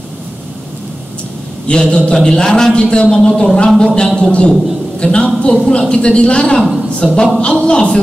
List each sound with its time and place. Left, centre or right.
1.7 s a man's voice: left